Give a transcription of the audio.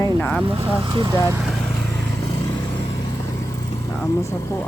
Ay, naa mo sa syudad. Naa mo sa.